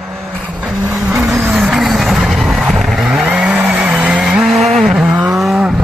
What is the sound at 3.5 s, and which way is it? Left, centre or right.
Vehicle, right.